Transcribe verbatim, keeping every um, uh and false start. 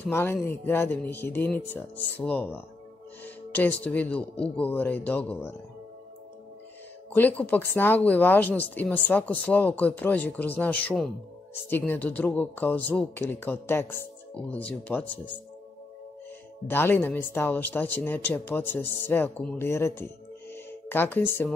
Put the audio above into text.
Malenih gradivnih jedinica, slova, često u vidu ugovora i dogovora. Koliku pak snagu i važnost ima svako slovo koje prođe kroz naš um, stigne do drugog kao zvuk ili kao tekst, ulazi u podsvest. Da li nam je stalo šta će nečija podsvest sve akumulirati, kakvim se